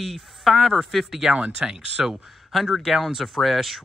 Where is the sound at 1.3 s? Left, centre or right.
Centre.